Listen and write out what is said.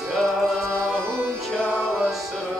Она умчалась.